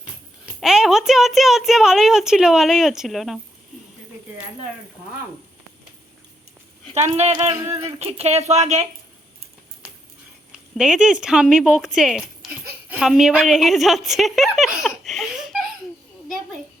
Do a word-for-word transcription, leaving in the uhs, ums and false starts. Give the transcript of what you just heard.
এই হচ্ছে হচ্ছে হচ্ছে, ভালোই হচ্ছিল, ভালোই হচ্ছিল না। খেয়ে শো আগে। দেখেছিস ঠাম্মি বকছে, ঠাম্মি এবার রেগে যাচ্ছে। দেবে।